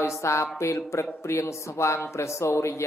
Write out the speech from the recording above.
យសារពេលព្រឹកព្រៀងស្វាងព្រះសូរិយា។